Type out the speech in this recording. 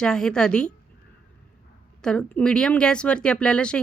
आहेत आधी. तर मीडियम गॅसवरती आपल्याला.